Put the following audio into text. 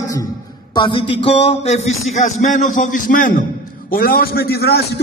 Παθητικό, εφησυχασμένο, φοβισμένο. Ο λαός με τη δράση του.